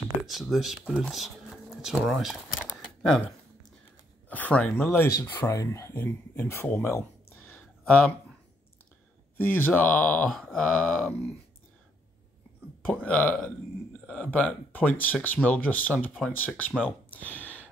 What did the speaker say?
Bits of this, but it's all right. Now then, a frame, a lasered frame in 4mm. These are about 0.6 mil, just under 0.6 mil.